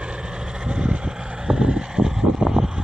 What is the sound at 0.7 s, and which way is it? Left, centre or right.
Vehicle, right.